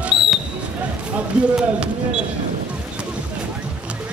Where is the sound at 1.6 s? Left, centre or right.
Centre.